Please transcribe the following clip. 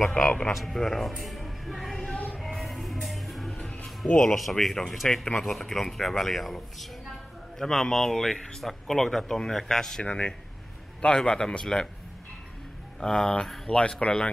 Kaukana se pyörä on. Huollossa vihdoinkin, 7000 kilometriä väliä ollut tässä. Tämä malli, 130 tonnia kässinä, niin tää on hyvä tämmöiselle laiskolle.